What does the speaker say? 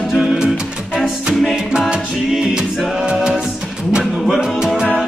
Underestimate my Jesus when the world around.